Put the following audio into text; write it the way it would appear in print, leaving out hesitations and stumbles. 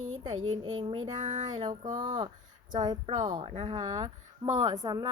แต่ยืนเองไม่ได้แล้วก็จอยเปราะนะคะ เหมาะสำหรับ